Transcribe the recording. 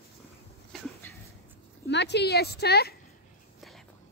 Macie jeszcze?